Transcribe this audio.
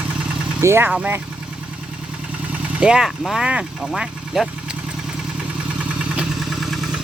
เตี้ย ออกมา เตี้ย มา ออกมา เร็ว